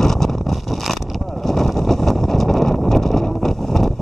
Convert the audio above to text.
(no speech)